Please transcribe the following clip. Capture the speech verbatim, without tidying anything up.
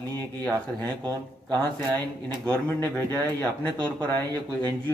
है कि आखिर हैं कौन, कहाँ से आए, इन्हें गवर्नमेंट ने भेजा है या अपने तौर पर आए या कोई N G O.